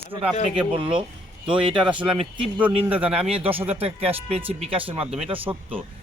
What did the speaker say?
আপনাকে বললো, তো এটার আসলে আমি তীব্র নিন্দা জানাই। আমি 10,000 টাকা ক্যাশ পেয়েছি বিকাশের মাধ্যমে, এটা সত্য।